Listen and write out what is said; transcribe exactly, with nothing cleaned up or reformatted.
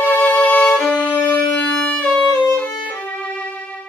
(no speech)